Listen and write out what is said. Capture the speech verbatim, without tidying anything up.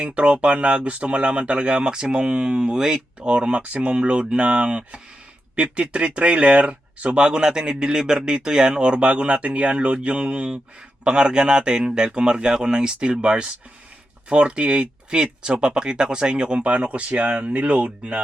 Tropa na gusto malaman talaga maximum weight or maximum load ng fifty-three trailer. So bago natin i-deliver dito yan or bago natin i-unload yung pangarga natin, dahil kumarga ako ng steel bars forty-eight feet. So papakita ko sa inyo kung paano ko siya niload na.